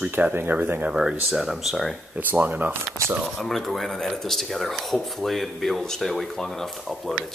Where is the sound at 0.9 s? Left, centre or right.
Centre.